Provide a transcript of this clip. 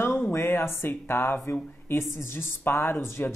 Não é aceitável esses disparos de